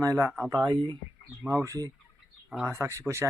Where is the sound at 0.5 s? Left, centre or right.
Right.